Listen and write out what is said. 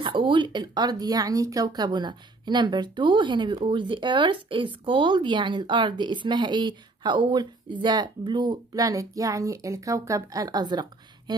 هقول الأرض يعني كوكبنا. Number 2 هنا بيقول the earth is called، يعني الأرض اسمها إيه؟ هقول the blue planet، يعني الكوكب الأزرق. هنا.